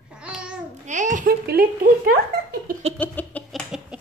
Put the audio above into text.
Eh, piliti ka.